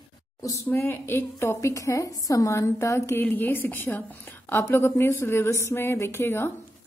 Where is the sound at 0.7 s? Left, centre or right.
Left.